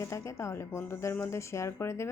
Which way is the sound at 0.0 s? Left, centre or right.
Left.